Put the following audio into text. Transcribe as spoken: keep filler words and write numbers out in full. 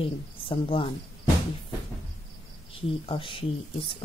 Someone if he or she is.